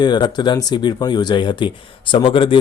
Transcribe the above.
રક્તદાન શિબિર પણ યોજાઈ હતી. સમગ્ર દેશ.